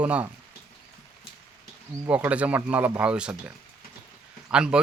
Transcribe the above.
ना बोकडाच्या मटणाला भाव आहे सध्या. आणि.